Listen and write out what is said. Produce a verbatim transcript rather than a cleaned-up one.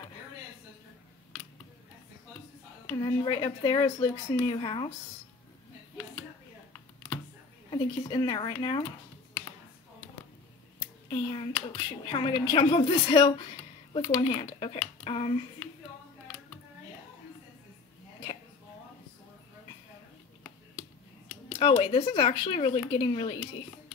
And then right up there is Luke's new house. I think he's in there right now. And, oh shoot, how am I gonna jump up this hill with one hand? Okay, um, okay. Oh wait, this is actually really getting really easy.